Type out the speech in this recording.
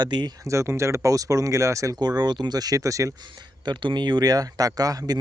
आधी जर तुमच्याकडे पाऊस पडून गेला असेल, कोरडवाहू तुमचं शेत असेल तर तुम्ही युरिया टाका.